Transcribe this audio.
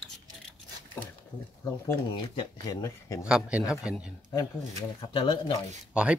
ต้องพุ่งอย่างนี้จะเห็นไหมเห็น ครับเห็นครับเห็น ให้มันพุ่งอย่างนี้นะครับ จะเลอะหน่อย อ๋อให้